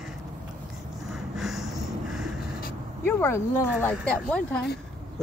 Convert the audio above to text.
You were a little like that one time.